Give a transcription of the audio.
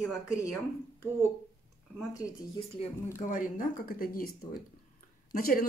Крем по... Смотрите, если мы говорим, да, как это действует. Вначале